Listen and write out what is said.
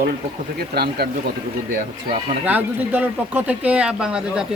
দলের পক্ষ থেকে ত্রাণ কার্য কতটুকু দেওয়া হচ্ছে আপনারা? রাজনৈতিক দলের পক্ষ থেকে বাংলাদেশ জাতীয়।